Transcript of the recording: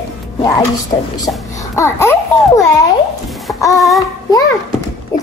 Yeah, I just told you so. Anyway, yeah.